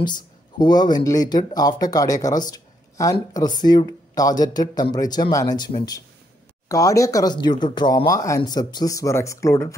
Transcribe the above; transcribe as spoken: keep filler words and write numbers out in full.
Who were ventilated after cardiac arrest and received targeted temperature management. Cardiac arrest due to trauma and sepsis were excluded.